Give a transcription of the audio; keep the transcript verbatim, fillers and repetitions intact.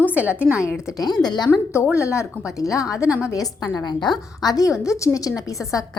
Juice எல்லாத்தையும் நான் எடுத்துட்டேன். இந்த லெமன் தோலெல்லாம் இருக்கும் பார்த்தீங்களா, அதை நம்ம வேஸ்ட் பண்ண வேண்டாம். அதையும் வந்து சின்ன சின்ன பீசஸாக.